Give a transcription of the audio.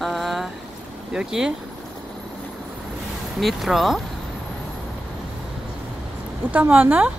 Yoki metro. U tomoni.